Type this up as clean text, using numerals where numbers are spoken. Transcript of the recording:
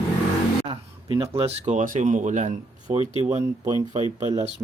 Binaklas ko kasi umuulan. 41.5 pa last.